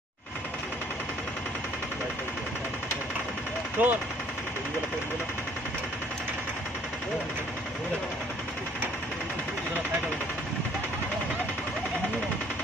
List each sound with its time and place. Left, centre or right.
3.8 s speech: right